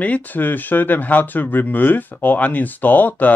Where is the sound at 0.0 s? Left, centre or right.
Centre.